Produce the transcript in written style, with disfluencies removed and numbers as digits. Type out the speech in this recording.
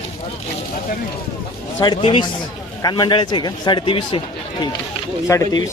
23.5. कान मंडळाचं आहे का? 2350. ठीक आहे, 23.5.